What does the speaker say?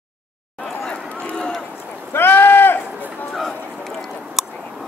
Pass!